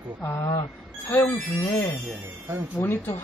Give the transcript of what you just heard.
아, 사용 중에 예, 사용 중에. 모니터.